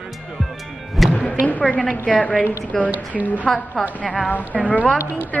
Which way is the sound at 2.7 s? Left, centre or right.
Centre.